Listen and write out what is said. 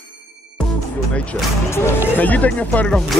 Your nature. Now you're taking a photograph of